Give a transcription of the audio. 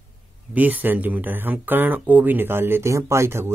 20 centimetre है। हम कर्ण OB निकाल लेते हैं पाइथागोरस।